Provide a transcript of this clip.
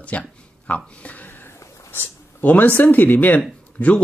这样好。我们身体里面如果